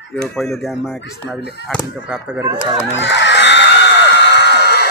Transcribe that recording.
यो पहिलो गेममा कृष्ण माविले 8 अङ्क प्राप्त गरेको छ भने।